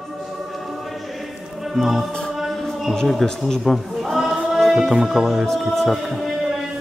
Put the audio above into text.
Ну от, вже йде служба в Свято-Миколаївській церкві.